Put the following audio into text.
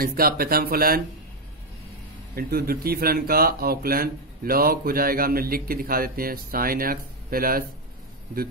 इसका प्रथम फलन इंटू द्वितीय फलन का अवकलन लॉग हो जाएगा, हमने लिख के दिखा देते हैं, sine x plus.